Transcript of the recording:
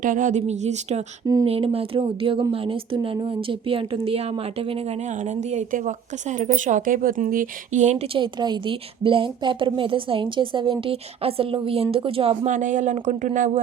అది మీ ఇష్టం, నేను మాత్రం ఉద్యోగం మానేస్తున్నాను అని చెప్పి అంటుంది. ఆ మాట వినగానే ఆనంది అయితే ఒక్కసారిగా షాక్ అయిపోతుంది. ఏంటి చైత్ర ఇది, బ్లాంక్ పేపర్ మీద సైన్ చేసావేంటి? అసలు నువ్వు ఎందుకు జాబ్ మానేయాలనుకుంటున్నావు?